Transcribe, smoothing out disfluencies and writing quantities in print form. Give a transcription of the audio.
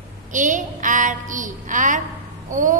A R E R O.